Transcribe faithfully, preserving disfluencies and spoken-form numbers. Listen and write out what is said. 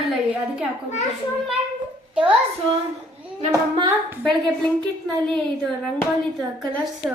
ಇಲ್ಲ, ಅದಕ್ಕೆ ಹಾಕೊಂಡ್ಬಿಟ್ಟಿದ್ದೀನಿ. ಸೊ ನಮ್ಮಮ್ಮ ಬೆಳಗ್ಗೆ ಬ್ಲಿಂಕಿಟ್ನಲ್ಲಿ ಇದು ರಂಗೋಲಿ ಕಲರ್ಸ್.